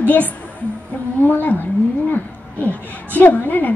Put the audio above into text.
देश मलाई भन्नु न, ए छिटो भन न।